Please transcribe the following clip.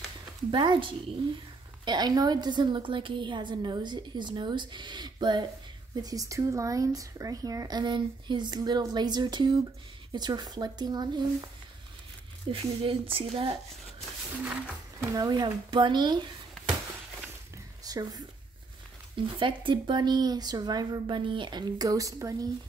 Badgy. I know it doesn't look like he has a nose, his nose, but with his two lines right here, and then his little laser tube, it's reflecting on him. If you didn't see that. And now we have Bunny, Infected Bunny, Survivor Bunny, and Ghost Bunny.